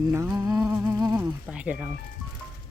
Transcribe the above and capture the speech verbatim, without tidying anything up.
เนาะไปเดี๋ยวเรา